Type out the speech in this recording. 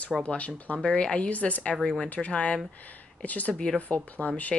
Swirl Blush in Plumberry. I use this every winter time. It's just a beautiful plum shade.